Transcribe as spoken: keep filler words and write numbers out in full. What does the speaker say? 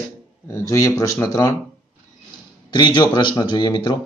જોઈએ પ્રશ્ન ત્રણ. ત્રીજો પ્રશ્ન જોઈએ મિત્રો.